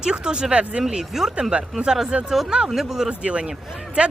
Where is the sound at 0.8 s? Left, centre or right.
Centre.